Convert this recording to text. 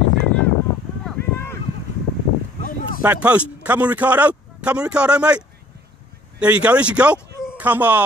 Back post. Come on, Ricardo. Come on, Ricardo, mate. There you go. There's your goal. Come on.